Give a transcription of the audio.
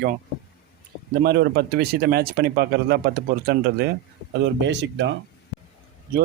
இந்த மாதிரி ஒரு 10 விஷயத்தை மேட்ச் பண்ணி பார்க்குறது தான் 10 பொருத்தன்றது. அது ஒரு பேசிக் தான்.